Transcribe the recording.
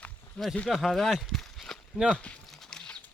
Na si ka ha dai. No.